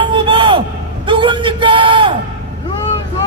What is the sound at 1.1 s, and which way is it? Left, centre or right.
Bellow, centre.